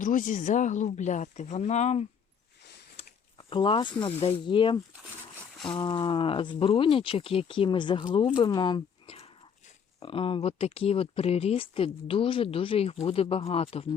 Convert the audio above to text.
Друзі, заглубляти. Вона класно дає з брунячок, які ми заглубимо, от такі от прирісти, дуже-дуже їх буде багато.